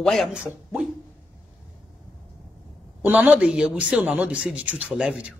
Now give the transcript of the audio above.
Why am for? Boy. Una not dey hear, we say una not dey say the truth for live video.